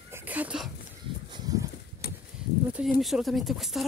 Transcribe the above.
Che caldo. Devo togliermi assolutamente questa roba.